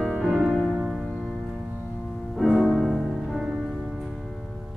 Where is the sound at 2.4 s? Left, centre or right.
Centre.